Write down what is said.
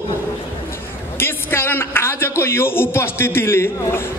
त्यसकारण आजको यो उपस्थितिले।